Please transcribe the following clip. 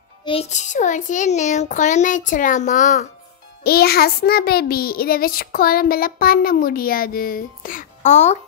வச்சு வச்சு குழம்பு வச்சிடலாமா? ஏ ஹஸ்னா பேபி, இதை வச்சு குழம்பெல்லாம் பண்ண முடியாது.